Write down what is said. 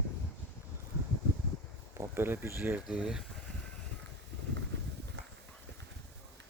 Bax belə bir yerdir.